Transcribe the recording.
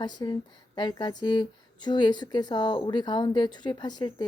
가실 날까지 주 예수께서 우리 가운데 출입하실.